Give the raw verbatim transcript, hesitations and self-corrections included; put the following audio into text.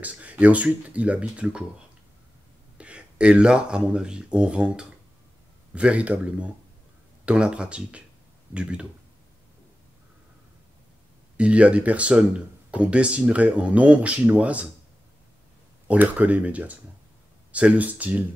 Et ensuite, il habite le corps. Et là, à mon avis, on rentre véritablement dans la pratique du budo. Il y a des personnes qu'on dessinerait en ombre chinoise, on les reconnaît immédiatement. C'est le style.